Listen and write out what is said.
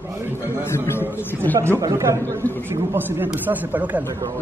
C'est pas que c'est pas local, c'est que vous pensez bien que ça, c'est pas local.